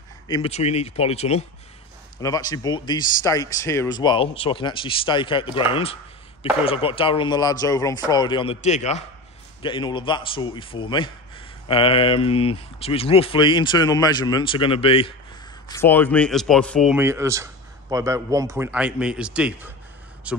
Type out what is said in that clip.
In between each polytunnel. And I've actually bought these stakes here as well, so I can actually stake out the ground, because I've got Daryl and the lads over on Friday on the digger, getting all of that sorted for me. So it's roughly, internal measurements are going to be 5 meters by 4 meters by about 1.8 meters deep. So